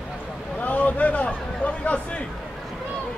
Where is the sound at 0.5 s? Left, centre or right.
Left.